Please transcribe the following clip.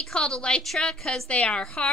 Called elytra because they are hard.